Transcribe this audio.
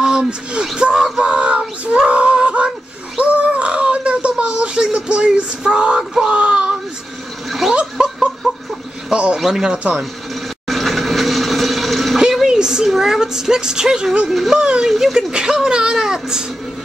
Bombs! Frog bombs! Run! Run! They're demolishing the place! Frog bombs! Uh-oh, running out of time. Hear me, sea rabbits! Next treasure will be mine! You can count on it!